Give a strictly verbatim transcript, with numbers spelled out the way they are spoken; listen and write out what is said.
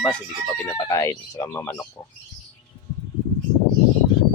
Hindi ko pa pinapakain sa mga manok ko.